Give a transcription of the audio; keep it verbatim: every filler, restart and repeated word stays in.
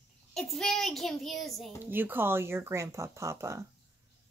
It's very confusing. You call your grandpa Papa.